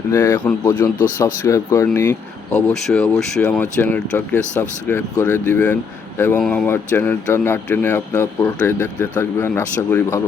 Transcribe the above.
এখন পর্যন্ত সাবস্ক্রাইব করেননি, অবশ্যই অবশ্যই আমার চ্যানেলটাকে সাবস্ক্রাইব করে দিবেন এবং আমার চ্যানেলটা না টেনে আপনারা পুরোটাই দেখতে থাকবেন। আশা করি ভালো।